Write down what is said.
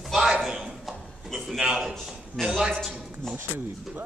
Provide them with knowledge and life tools.